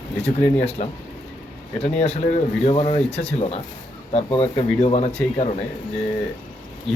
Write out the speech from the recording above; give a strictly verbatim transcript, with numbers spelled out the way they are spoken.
লিচু কিনে নিয়ে আসলাম। এটা নিয়ে আসলে ভিডিও বানানোর ইচ্ছা ছিল না, তারপর একটা ভিডিও বানাচ্ছি এই কারণে যে।